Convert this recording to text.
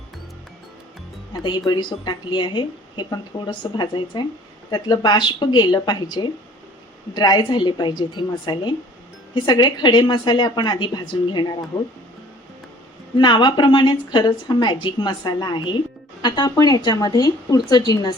आता ही बडीसोप टाकली आहे, हे पण थोडंसं भाजायचं आहे. त्यातलं बाष्प गेलं पाहिजे, ड्राय झाले पाहिजेत हे मसाले. हे सगळे खडे मसाले आपण आधी भाजून घेणार आहोत. नावाप्रमाणेच खरंच हा मॅजिक मसाला आहे. आता आपण याच्यामध्ये पुढचं जिन्नस.